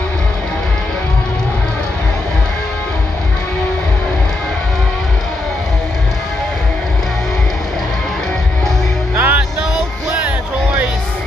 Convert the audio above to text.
Not no choice.